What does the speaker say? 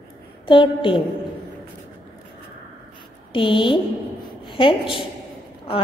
13. T H.